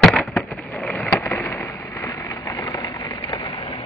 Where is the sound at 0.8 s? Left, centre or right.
Left.